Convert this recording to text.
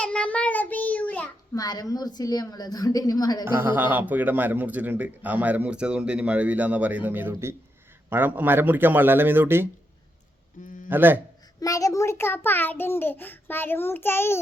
മഴ പെയ്യൂല. മരം മുറിച്ചില്ലേ നമ്മള്, അതുകൊണ്ട് ഇനി മഴ അപ്പൊ ഇവിടെ മരം മുറിച്ചിട്ടുണ്ട്. ആ മരം മുറിച്ചത് കൊണ്ട് ഇനി മഴ പെയ്യില്ല എന്നാ പറയുന്നത് മീതൂട്ടി. മരം മുറിക്കാൻ പാടില്ല അല്ലേ മീതൂട്ടി? അല്ലേ? മരം മുറിക്കാൻ പാടുണ്ട്. മരം മുറിച്ചാലില്ലേ.